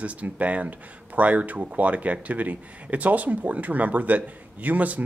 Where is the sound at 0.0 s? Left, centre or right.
Right.